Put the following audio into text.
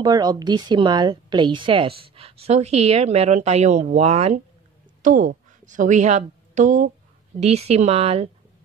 Of decimal places. So here, meron tayong 1, 2. So we have 2 decimal